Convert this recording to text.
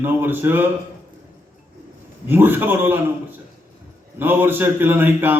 9 वर्ष मूर्ख बनवला. 9 वर्ष, 9 वर्ष केलं नाही काम.